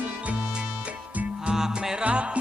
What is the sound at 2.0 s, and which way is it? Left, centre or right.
Music, right.